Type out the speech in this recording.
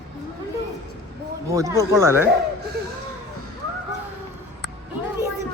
ഓ, ഇത് കൊള്ളാല്ലേ?